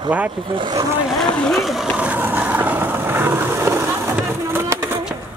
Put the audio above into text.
What happened, sis? What happened here? What happened? I'm alone right here.